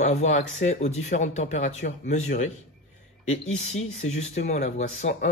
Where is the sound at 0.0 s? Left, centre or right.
Left.